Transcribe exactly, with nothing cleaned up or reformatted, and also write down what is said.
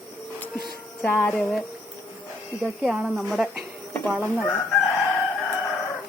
ചാരവ്, ഇതൊക്കെയാണ് നമ്മുടെ വളങ്ങൾ.